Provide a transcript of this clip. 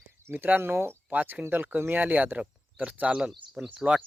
मित्रांनो, 5 क्विंटल कमी आली अद्रक तर चालल, पण प्लॉट.